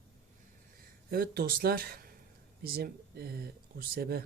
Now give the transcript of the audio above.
Evet dostlar, bizim USB.